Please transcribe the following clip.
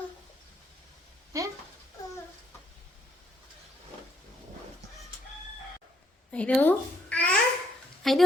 ഏ? അയിനു, അയിനു.